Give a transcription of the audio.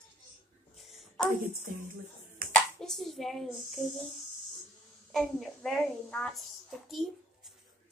Like it's very liquidy. This is very liquidy and very not sticky.